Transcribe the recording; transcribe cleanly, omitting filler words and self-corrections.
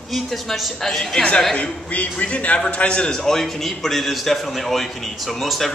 Eat as much as you can. Exactly. Right? We didn't advertise it as all you can eat, but it is definitely all you can eat. So most every